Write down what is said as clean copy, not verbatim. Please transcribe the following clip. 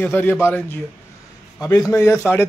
है सर, ये 12 इंची है। अभी इसमें ये साढ़े